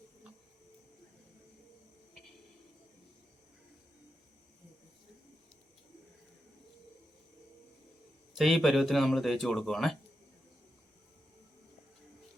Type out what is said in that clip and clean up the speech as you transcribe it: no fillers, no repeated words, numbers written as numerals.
ഈ പരുവത്തിന് നമ്മൾ തേച്ച് കൊടുക്കുവാണേ.